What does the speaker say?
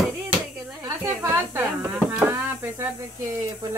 Hace falta, ajá, a pesar de que pues